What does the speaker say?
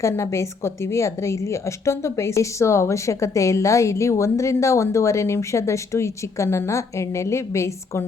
ಚಿಕನ್ನ ಬೇಯಿಸ್ಕೋತೀವಿ. ಆದರೆ ಇಲ್ಲಿ ಅಷ್ಟೊಂದು ಬೇಯಿಸೋ ಅವಶ್ಯಕತೆ ಇಲ್ಲ. ಇಲ್ಲಿ 1ರಿಂದ 1.5 ನಿಮಿಷದಷ್ಟು ಈ ಚಿಕನನ್ನು ಎಣ್ಣೆಯಲ್ಲಿ ಬೇಯಿಸ್ಕೊಂಡು.